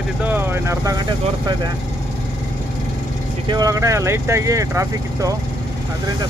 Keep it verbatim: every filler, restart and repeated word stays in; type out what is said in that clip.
ಇದ್ದು ಇನ್ನು ಅರ್ಧ ಗಂಟೆ ತೋರಿಸ್ತಾ ಇದೆ. ಸಿಟಿ ಒಳಗಡೆ ಲೈಟಾಗಿ ಟ್ರಾಫಿಕ್ ಇತ್ತು, ಅದರಿಂದ.